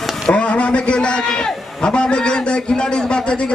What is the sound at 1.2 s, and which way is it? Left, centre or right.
A man's voice, centre.